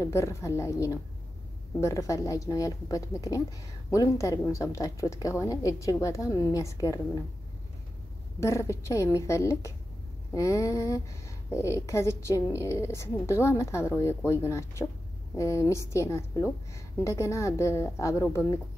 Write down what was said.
ብር ፈላጊ ነው። ብር ፈላጊ ነው ያልኩበት ምክንያት ሙሉ interview ን ሰምታችሁት ከሆነ እጅግ በጣም የሚያስገርም ነው። ብር ብቻ የሚፈልግ፣ ከዚች ብዙ አመት አብረው የቆዩ ናቸው። ሚስቴ ናት ብሎ እንደገና አብረው በሚቆዩ